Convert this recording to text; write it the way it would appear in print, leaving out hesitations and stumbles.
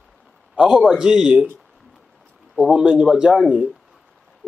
Aho bagiye, ubumenyi bajyanye.